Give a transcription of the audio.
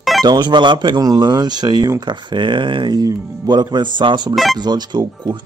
Então hoje vai lá, pega um lanche aí, um café e bora conversar sobre esse episódio que eu curti.